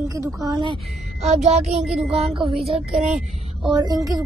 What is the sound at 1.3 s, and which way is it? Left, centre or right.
Speech, right.